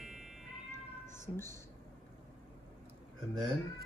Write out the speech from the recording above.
Seems. And then?